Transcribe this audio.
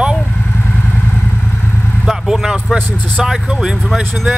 That button I was pressing to cycle, the information there.